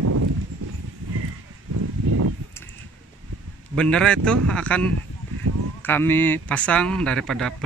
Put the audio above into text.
Bendera itu akan kami pasang daripada